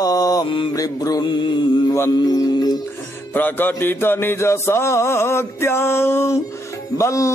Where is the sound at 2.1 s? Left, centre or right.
Left.